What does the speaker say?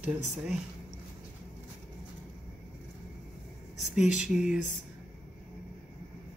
Did it say? Species.